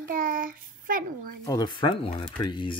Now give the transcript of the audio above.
The front one. Oh, the front one are pretty easy.